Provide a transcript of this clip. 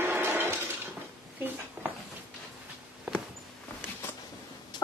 Feet.